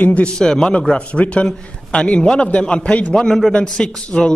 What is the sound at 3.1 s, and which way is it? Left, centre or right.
Speech, centre.